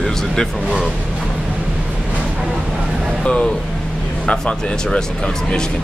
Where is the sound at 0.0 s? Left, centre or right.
Centre.